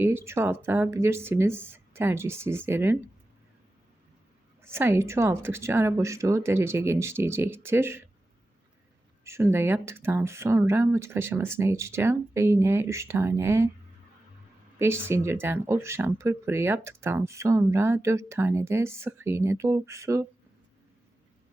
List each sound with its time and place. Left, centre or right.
0.0 s speech: centre
4.6 s speech: centre
9.2 s speech: centre
14.8 s speech: centre